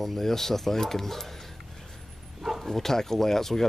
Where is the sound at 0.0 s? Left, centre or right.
Centre.